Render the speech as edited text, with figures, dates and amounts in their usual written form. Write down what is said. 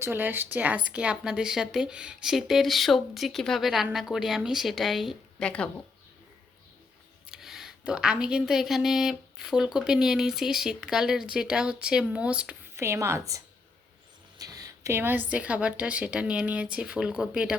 চলে আসছে আজকে আপনাদের সাথে শীতের সবজি কিভাবে রান্না করি আমি সেটাই দেখাবো। তো আমি কিন্তু এখানে ফুলকপি নিয়ে নিয়েছি, শীতকালের যেটা হচ্ছে মোস্ট ফেমাস যে খাবারটা সেটা নিয়ে নিয়েছি ফুলকপি। এটা।